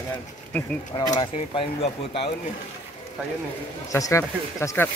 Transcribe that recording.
Orang-orang sini paling 20 tahun nih. Saya nih. Subscribe, subscribe.